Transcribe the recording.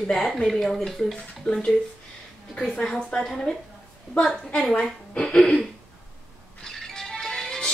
Bad. Maybe I'll get a few splinters, decrease my health by a tiny bit. But anyway.